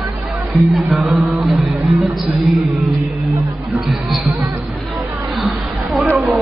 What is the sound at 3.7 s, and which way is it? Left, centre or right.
Speech, centre.